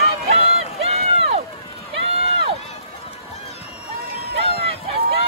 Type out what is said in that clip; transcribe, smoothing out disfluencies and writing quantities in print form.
Go! Go! Go! Go, Alexis, go!